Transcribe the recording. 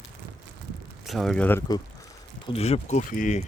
Całe wiaderko podgrzybków i